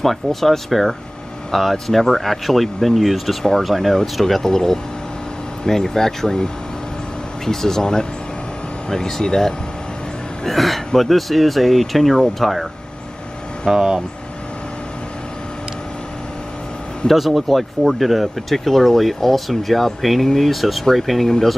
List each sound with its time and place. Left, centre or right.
0.0 s speech: centre
10.4 s speech: centre
13.7 s speech: centre
17.1 s speech: centre